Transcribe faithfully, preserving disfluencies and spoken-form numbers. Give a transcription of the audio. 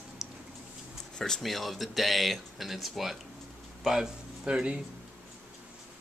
First meal of the day, and it's what, five thirty?